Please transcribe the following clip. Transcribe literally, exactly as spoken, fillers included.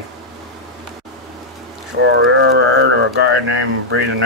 So, have you ever heard of a guy named Breathing?